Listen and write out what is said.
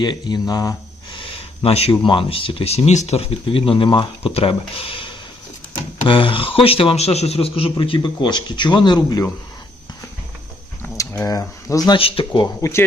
І на нашій обманочці. Тобто сімістр, відповідно, нема потреби. Хочете, вам ще щось розкажу про ті бикошки. Чого не роблю? Ну, значить тако.